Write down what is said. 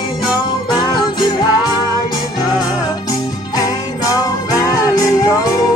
Ain't no mountain high enough, ain't no valley low.